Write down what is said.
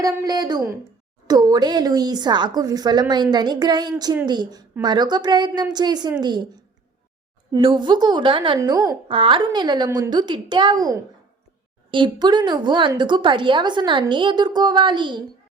లేదు. తోడేలు ఈ సాకు విఫలమైందని గ్రహించింది. మరొక ప్రయత్నం చేసింది. నువ్వు కూడా నన్ను 6 నెలల ముందు తిట్టావు. ఇప్పుడు నువ్వు అందుకు పర్యవసానాన్ని ఎదుర్కోవాలి.